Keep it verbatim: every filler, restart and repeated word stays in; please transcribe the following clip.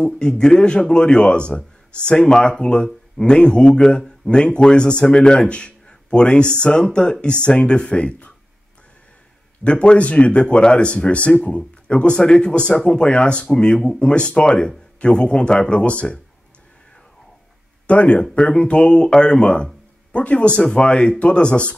Igreja gloriosa, sem mácula, nem ruga, nem coisa semelhante, porém santa e sem defeito. Depois de decorar esse versículo, eu gostaria que você acompanhasse comigo uma história que eu vou contar para você. Tânia perguntou à irmã: por que você vai todas as